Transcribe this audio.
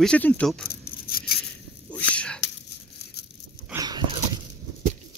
Oui, c'est une taupe. Oui.